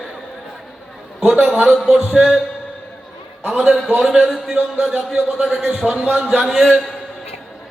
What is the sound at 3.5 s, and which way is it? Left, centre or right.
Speech, centre.